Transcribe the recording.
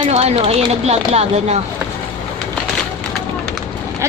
Ano-ano, ayan, naglaglagan na.